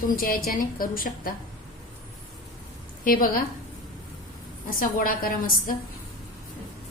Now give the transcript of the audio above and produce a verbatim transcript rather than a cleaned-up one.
तुमच्या याच्याने करू शकता. हे बघा, असा गोळा करा मस्त.